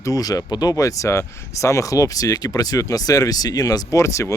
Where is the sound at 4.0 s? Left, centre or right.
Left.